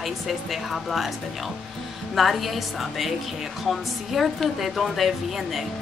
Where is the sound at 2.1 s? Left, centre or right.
Centre.